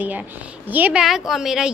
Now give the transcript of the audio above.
दिया है। ये बैग और मेरा।